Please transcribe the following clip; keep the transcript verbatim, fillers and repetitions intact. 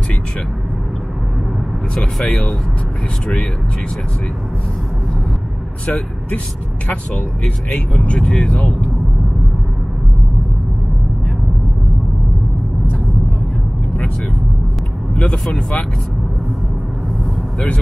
Teacher until I failed history at G C S E. So this castle is eight hundred years old. Yeah. Oh, yeah. Impressive. Another fun fact, there is a